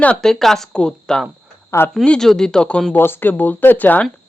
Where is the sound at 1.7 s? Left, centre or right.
Left.